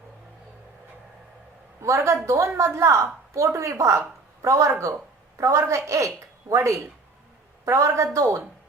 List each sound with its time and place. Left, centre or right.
1.8 s a woman's voice: right